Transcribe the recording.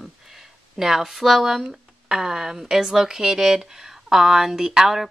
Now, phloem is located on the outer